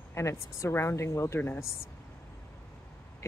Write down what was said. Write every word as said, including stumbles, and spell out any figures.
and its surrounding wilderness.